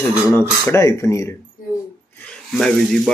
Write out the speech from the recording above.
सब्जी बनाओ तो कढ़ाई पनीर। मैं भी जी।